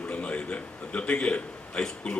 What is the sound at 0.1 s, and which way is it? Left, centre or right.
A man's voice, left.